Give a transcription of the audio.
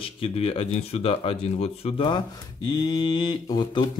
Две, один сюда, один вот сюда. И вот тут.